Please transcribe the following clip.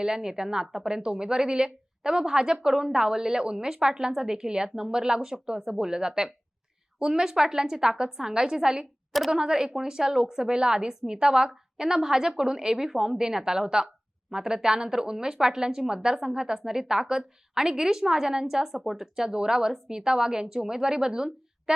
नेत्यांना आतापर्यंत उमेदवारी दिली. त्यामुळे भाजपकडून डावललेल्या उन्मेष पाटलांचा देखील यात नंबर लागू शकतो असं बोललं जात आहे. उन्मेष पाटलांची ताकद सांगायची झाली तर 2019च्या लोकसभेला आधी स्मिता वाघ यांना भाजपकडून एबी फॉर्म देण्यात आला होता. मात्र त्यानंतर उन्मेष पाटलांची मतदारसंघात असणारी ताकद आणि गिरीश महाजनांच्या सपोर्टच्या जोरावर स्मिता वाघ यांची उमेदवारी बदलून त्या